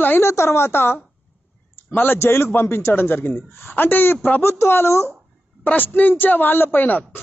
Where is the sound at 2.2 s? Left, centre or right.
Left.